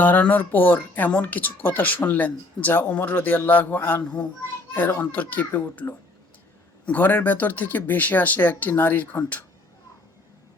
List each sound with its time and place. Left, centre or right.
0.0 s speech: left
4.0 s a child's voice: centre
4.7 s speech: left